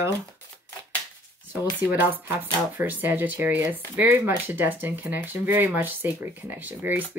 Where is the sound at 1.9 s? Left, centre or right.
Right.